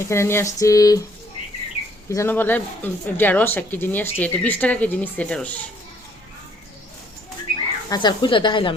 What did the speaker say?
এখানে নিয়ে আসছি কি যেন বলে ঢেঁড়স, 1 কেজি নিয়ে আসছি। এটা 20 টাকা কেজি নিচ্ছে ঢেঁড়স। আচ্ছা, খুঁজে দেখাইলাম।